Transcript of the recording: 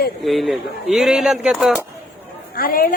వేయలేదు. ఈ రైలు ఎంతకెత్తావు? ఆ రైలు.